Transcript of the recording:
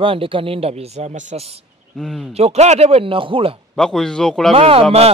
Bandeka nendaba ez'amasasi. Kyokka ate bwe nakula Bakuziza okulaba. Maama.